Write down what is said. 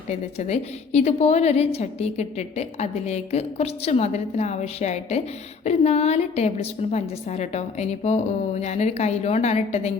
ചെയ്ത് വെച്ചത്. ഇതുപോലൊരു ചട്ടിക്ക് ഇട്ടിട്ട് അതിലേക്ക് കുറച്ച് മധുരത്തിന് ആവശ്യമായിട്ട് ഒരു 4 ടേബിൾ സ്പൂൺ പഞ്ചസാര കേട്ടോ. ഇനിയിപ്പോൾ ഞാനൊരു കയ്യിലോണ്ടാണ് ഇട്ടതെങ്കിൽ.